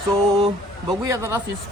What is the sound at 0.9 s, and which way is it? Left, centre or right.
Speech, centre.